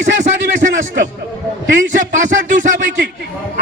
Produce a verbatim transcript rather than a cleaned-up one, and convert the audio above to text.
विशेष अधिवेशन असतं. तीनशे पासष्ट दिवसापैकी.